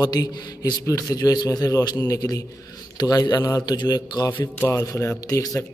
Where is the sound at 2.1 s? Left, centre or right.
Left.